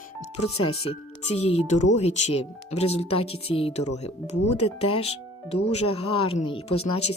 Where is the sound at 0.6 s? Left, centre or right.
Left.